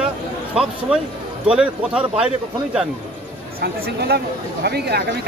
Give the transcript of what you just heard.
সব সময় দলের কথার বাইরে কখনোই যাননি। শান্তি শৃঙ্খলা ভাবেই আগামী।